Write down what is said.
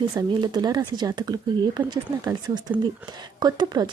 ఈ సమయంలో తులారాశి జాతకులకు ఏ పని చేసినా కలిసి వస్తుంది. కొత్త ప్రాజెక్ట్.